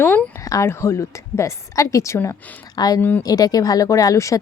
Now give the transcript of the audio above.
নুন আর হলুদ, ব্যাস, আর কিছু না। আর এটাকে ভালো করে আলুর সাথে।